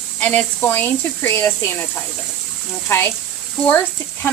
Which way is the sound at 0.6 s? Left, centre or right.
Left.